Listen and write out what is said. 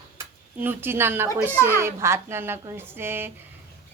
লুচি রান্না করছে, ভাত রান্না করছে।